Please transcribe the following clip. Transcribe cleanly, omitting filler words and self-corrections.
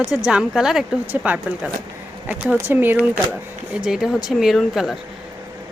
হচ্ছে জাম কালার, একটা হচ্ছে পার্পল কালার, একটা হচ্ছে মেরুন কালার। এই যে এটা হচ্ছে মেরুন কালার।